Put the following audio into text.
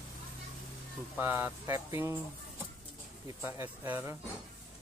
Tempat tapping pipa SR.